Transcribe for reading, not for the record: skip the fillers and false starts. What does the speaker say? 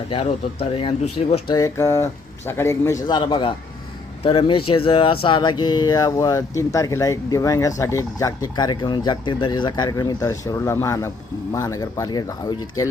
तयार होतो. तर आणि दुसरी गोष्ट, एक सकाळी एक मेसेज आला बघा. तर मेसेज असा आला की 3 तारखेला एक दिव्यांगासाठी एक जागतिक कार्यक्रम, जागतिक दर्जाचा कार्यक्रम इथं शिरूरला महानगरपालिकेत आयोजित केला.